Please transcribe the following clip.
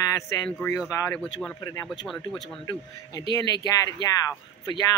Sangrias, all that, what you want to put it down, what you want to do, what you want to do. And then they got it, y'all, for y'all.